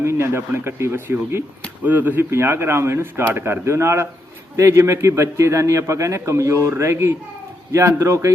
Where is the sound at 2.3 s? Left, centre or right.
Right.